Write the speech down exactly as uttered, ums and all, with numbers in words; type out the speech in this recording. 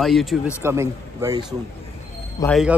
My YouTube is coming very soon. भाई का।